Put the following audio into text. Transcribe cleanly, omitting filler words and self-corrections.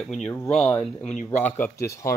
When you run and when you rock up this harness.